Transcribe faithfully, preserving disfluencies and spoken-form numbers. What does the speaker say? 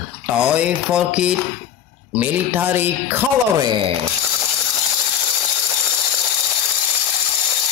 Toy for Kids Military Coloring.